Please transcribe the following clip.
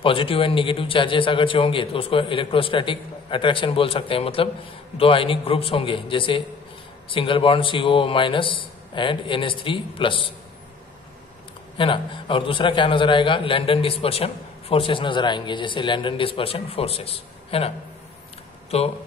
Positive and negative charges अगर होंगे तो उसको इलेक्ट्रोस्टैटिक अट्रैक्शन बोल सकते हैं, मतलब दो आयनिक ग्रुप्स होंगे जैसे single bond CO- and NH3+, है ना। और दूसरा क्या नजर आएगा, London dispersion forces नजर आएंगे, जैसे London dispersion forces, है ना। तो।